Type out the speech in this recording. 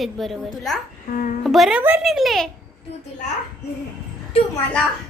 बरोबर. तुला. बरोबर निघले. तू तुला, तू मला.